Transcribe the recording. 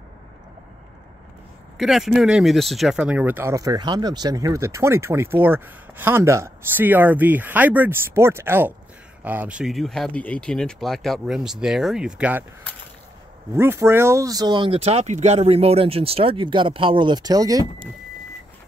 Good afternoon, Amy. This is Jeff Redlinger with AutoFair Honda. I'm standing here with the 2024 Honda CR-V Hybrid Sport L. So you do have the 18-inch blacked out rims there. You've got roof rails along the top. You've got a remote engine start. You've got a power lift tailgate.